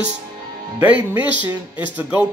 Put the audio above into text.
Their mission is to go